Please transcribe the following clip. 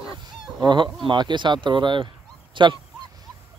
ओहो, माँ के साथ रो रहा है। चल।